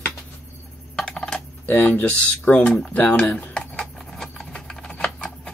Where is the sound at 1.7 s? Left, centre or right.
Left.